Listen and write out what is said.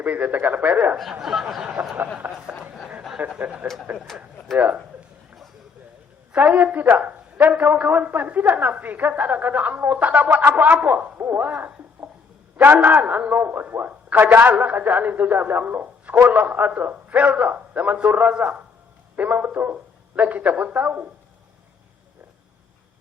Baik saya cakap lepas dia. Ya. Saya tidak, dan kawan-kawan PAS tidak nafikan tak ada kena UMNO, tak ada buat apa-apa. Buat. Jalan UMNO buat. Kerajaan lah, kerajaan itu jalan UMNO. Sekolah ada, Felda, zaman Tun Razak. Memang betul. Dan kita pun tahu.